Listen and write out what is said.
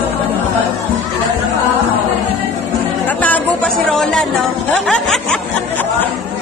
Tatago pa si Roland, no?